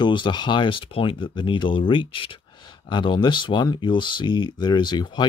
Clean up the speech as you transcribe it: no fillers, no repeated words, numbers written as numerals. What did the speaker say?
Shows the highest point that the needle reached, and on this one you'll see there is a white